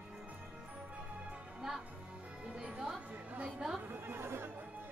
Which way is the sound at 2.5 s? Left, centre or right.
Centre.